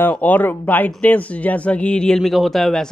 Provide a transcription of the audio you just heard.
और ब्राइटनेस जैसा कि Realme का होता है वैसा।